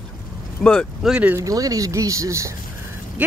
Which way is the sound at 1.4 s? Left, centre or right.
Right.